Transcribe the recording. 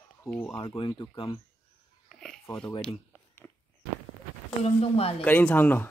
Who are going to come for the wedding. ꯀꯔꯤ ꯏꯟꯁꯥꯡꯅꯣ?